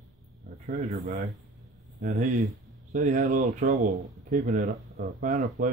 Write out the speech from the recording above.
Our treasure back, and he said he had a little trouble keeping it, finding a place.